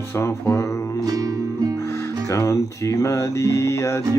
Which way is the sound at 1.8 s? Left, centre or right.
Left.